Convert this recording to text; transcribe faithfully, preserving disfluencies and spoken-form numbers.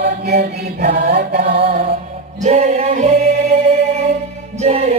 विधाता। जय हे जय।